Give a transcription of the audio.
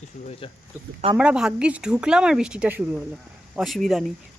শুরু হয়েছে। আমরা ভাগ্যিস ঢুকলাম আর বৃষ্টিটা শুরু হলো, অসুবিধা নেই।